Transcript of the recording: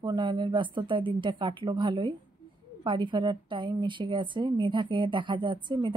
উপনয়নের ব্যস্ততায় দিনটা কাটলো ভালোই। বাড়ি ফেরার টাইম এসে গেছে। মেধাকে দেখা যাচ্ছে। মেধা।